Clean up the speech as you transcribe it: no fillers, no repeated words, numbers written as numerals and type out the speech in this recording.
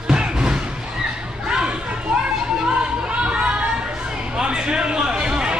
I'm sure it was.